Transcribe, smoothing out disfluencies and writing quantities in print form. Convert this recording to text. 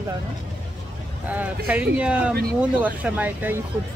കഴിഞ്ഞ 3 വർഷമായിട്ട് ഈ ഫുഡ്.